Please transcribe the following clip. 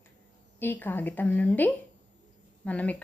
ఈ కాగితం నుండి మనం